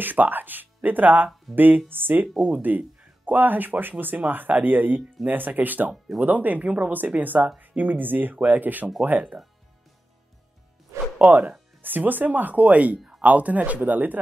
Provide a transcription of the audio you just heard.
Partes. Letra A, B, C ou D? Qual a resposta que você marcaria aí nessa questão? Eu vou dar um tempinho para você pensar e me dizer qual é a questão correta. Ora, se você marcou aí a alternativa da letra